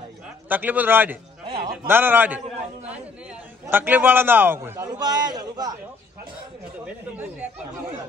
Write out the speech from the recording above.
તકલીફ જ રાહ દે. ના ના, રાહ દે. તકલીફ વાળા ના આવો કોઈ.